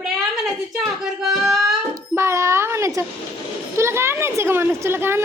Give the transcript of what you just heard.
म्हणायचं चहा कर ग. बाळा म्हणायचं. तुला काय आणायचं का माणूस? तुला काय?